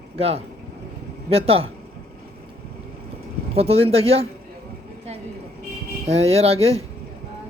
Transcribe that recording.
গা ব্যথা কতদিন থাকিয়া? হ্যাঁ, এর আগে?